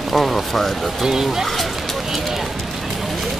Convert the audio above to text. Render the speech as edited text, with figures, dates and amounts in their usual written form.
On va faire le tour.